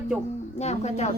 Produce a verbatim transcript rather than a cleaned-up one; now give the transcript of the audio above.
จบ ยามเขาเจ้า